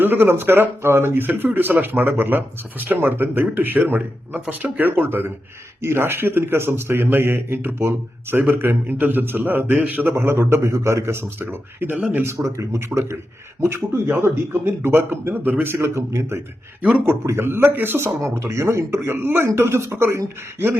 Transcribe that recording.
ಎಲ್ರಿಗೂ ನಮಸ್ಕಾರ. ನಂಗೆ ಈ ಸೆಲ್ಫಿ ವಿಡಿಯೋಸ್ ಎಲ್ಲ ಅಷ್ಟು ಮಾಡಕ್ ಬರಲ್ಲ. So first time ಮಾಡ್ತೇನೆ, ದಯವಿಟ್ಟು ಶೇರ್ ಮಾಡಿ. ನಾನು ಫಸ್ಟ್ ಟೈಮ್ ಕೇಳ್ಕೊಳ್ತಾ ಇದ್ದೀನಿ. ಈ ರಾಷ್ಟ್ರೀಯ ತನಿಖಾ ಸಂಸ್ಥೆ, NIA, Interpol, cyber crime, intelligence ಎಲ್ಲ ದೇಶದ ಬಹಳ ದೊಡ್ಡ ಬೇಹುಗಾರಿಕಾ ಸಂಸ್ಥೆಗಳು. ಇದೆಲ್ಲ ನಿಲ್ಸ್ಬಿಡಕ್ಕೆ ಹೇಳಿ, ಮುಚ್ಬಿಡಕ್ಕೆ ಹೇಳಿ. ಮುಚ್ಬಿಟ್ಟು ಯಾವುದೋ ಡಿ ಕಂಪ್ನಿ, ಡುಬಾಕ್ ಕಂಪ್ನಿನ, ದರ್ವೇಸಿಗಳ ಕಂಪ್ನಿ ಅಂತ ಐತೆ, ಇವರು ಕೊಟ್ಬಿಡಿ. ಎಲ್ಲ ಕೇಸು ಸಾಲ್ವ್ ಮಾಡ್ಬಿಡ್ತಾರೆ. ಏನೋ ಎಲ್ಲ ಇಂಟೆಲಿಜೆನ್ಸ್ ಪ್ರಕಾರ ಏನು.